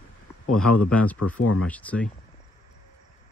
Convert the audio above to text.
Or how the bands perform, I should say.